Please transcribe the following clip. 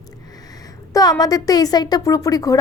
তো আমাদের তো এই সাইডটা পুরোপুরি ঘোরা।